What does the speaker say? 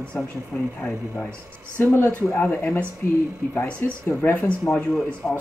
Consumption for the entire device. Similar to other MSP devices, the reference module is also